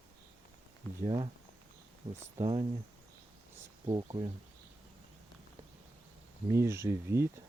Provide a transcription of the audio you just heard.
Я у стані спокою. Мій живіт.